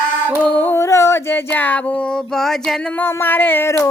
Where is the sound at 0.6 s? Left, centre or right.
Left.